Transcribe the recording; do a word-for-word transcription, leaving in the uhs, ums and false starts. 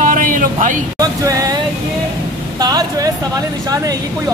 आ रहे हैं ये लोग भाई। वक्त जो है ये तार जो है सवाल निशान है, ये कोई।